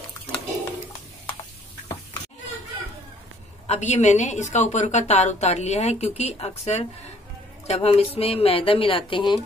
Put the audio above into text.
अब ये मैंने इसका ऊपर का तार उतार लिया है, क्योंकि अक्सर जब हम इसमें मैदा मिलाते हैं।